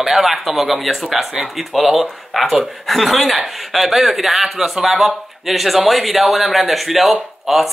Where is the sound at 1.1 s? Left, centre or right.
Centre.